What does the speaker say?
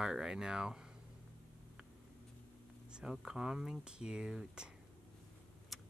Right now. So calm and cute.